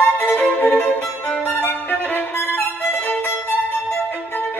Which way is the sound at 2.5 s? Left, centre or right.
Left.